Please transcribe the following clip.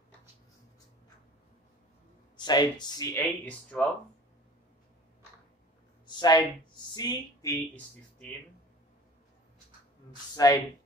Side CA is 12. Side CT is 15. Side